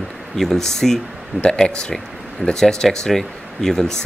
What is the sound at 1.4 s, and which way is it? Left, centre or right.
Speech, centre.